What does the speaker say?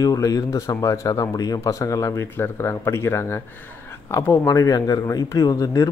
வெளியூரில் இருந்து சம்பாதிச்சா தான் முடியும், பசங்கள்லாம் வீட்டில் இருக்கிறாங்க, படிக்கிறாங்க, அப்போது மனைவி அங்கே இருக்கணும். இப்படி வந்து.